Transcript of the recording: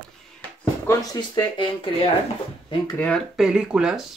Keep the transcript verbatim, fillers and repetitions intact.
Consiste en crear, en crear películas.